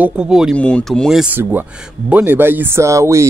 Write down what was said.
Okuba oli muntu mwesigwa, bo ne bayisaawo.